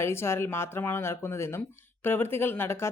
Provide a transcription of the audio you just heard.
പഴിചാരൽ മാത്രമാണ് നടക്കുന്നതെന്നും പ്രവൃത്തികൾ നടക്കാത്ത.